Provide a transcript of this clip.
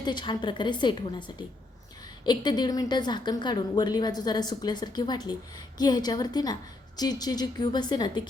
ते छान प्रकारे सेट होण्यासाठी. 1 ते 1.5 मिनटं झाकण काढून वरली बाजू जरा सुकल्यासारखी वाटली की ह्याच्यावरती ना चीजची जी क्यूब असते ना, ती.